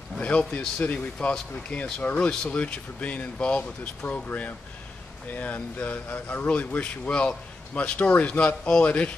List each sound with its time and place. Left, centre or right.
0.2 s speech: left